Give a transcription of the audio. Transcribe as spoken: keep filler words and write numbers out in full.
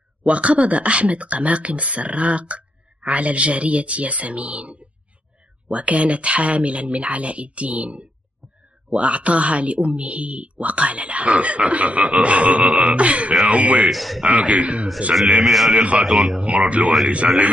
وقبض أحمد قماقم السراق على الجارية ياسمين، وكانت حاملا من علاء الدين، وأعطاها لأمه وقال لها: يا أمي، هاكي سلميها لخاتون مرات الوالي، سلمي.